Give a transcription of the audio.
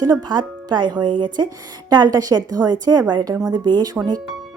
ভাত প্রায় হয়ে গেছে, ডালটা সেদ্ধ হয়েছে। এবার এটার মধ্যে বেশ অনেক।